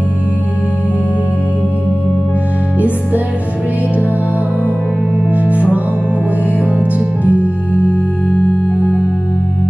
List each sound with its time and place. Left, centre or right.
5.3 s music: right
7.3 s music: left